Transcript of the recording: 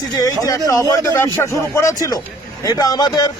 যে এই যে একটা অবৈধ ব্যবসা শুরু করেছিল, এটা আমাদের।